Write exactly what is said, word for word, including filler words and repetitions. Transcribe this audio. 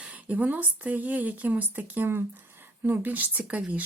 І воно стає якимось таким, ну, більш цікавішим.